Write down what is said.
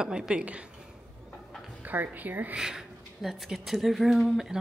Got my big cart here. Let's get to the room and